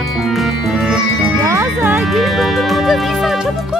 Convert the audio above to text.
Yazel gelin dondurma alacağız. İsa çabuk ol.